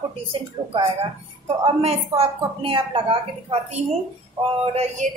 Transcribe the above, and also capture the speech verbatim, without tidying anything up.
Decent look आएगा। तो अब मैं इसको आपको अपने आप लगा के दिखाती हूँ। और ये।